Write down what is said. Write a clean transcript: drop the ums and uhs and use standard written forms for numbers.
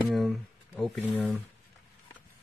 Opening them.